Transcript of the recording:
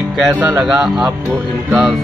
कैसा लगा आपको इनका?